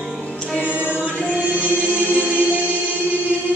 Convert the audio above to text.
求你。